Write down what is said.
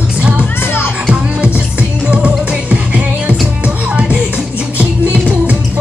Talk, talk, I'ma just ignore it. Hands on my heart, you keep me moving.